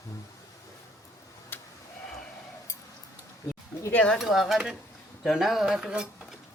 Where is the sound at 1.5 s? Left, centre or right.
Left.